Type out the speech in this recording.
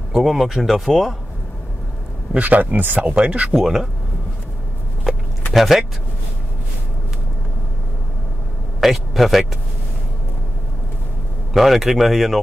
Gucken wir mal schön davor. Wir standen sauber in der Spur, ne? Perfekt. Echt perfekt. Na, dann kriegen wir hier noch.